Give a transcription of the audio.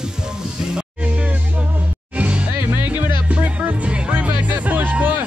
Hey man, give me that, bring back that bush, boy.